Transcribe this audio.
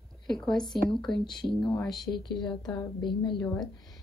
Ficou assim o cantinho, achei que já tá bem melhor.